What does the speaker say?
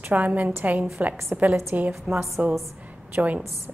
Try and maintain flexibility of muscles, joints.